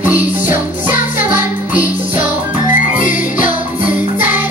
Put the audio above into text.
皮熊，小小顽皮熊，自由自在。